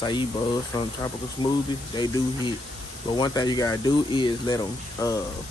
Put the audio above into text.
Acai bowls from Tropical Smoothie, they do hit. But one thing you gotta do is let them